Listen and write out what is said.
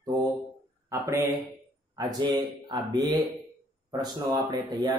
તો આપણે આજે આ બે પ્રશ્નો આપણે તૈયાર.